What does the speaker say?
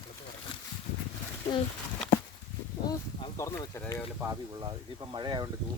അത് തുറന്ന് വെച്ചേ, അതേപോലെ പാവി കൊള്ളാം. ഇനിയിപ്പം മഴയായതുകൊണ്ട്.